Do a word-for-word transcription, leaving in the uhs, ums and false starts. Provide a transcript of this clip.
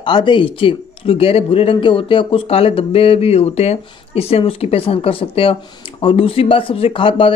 आधे हिस्से जो गहरे भूरे रंग के होते हैं, कुछ काले धब्बे भी होते हैं, इससे हम उसकी पहचान कर सकते हैं। और दूसरी बात, सबसे खास बात।